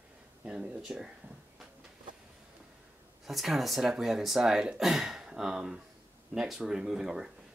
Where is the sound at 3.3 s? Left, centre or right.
Centre.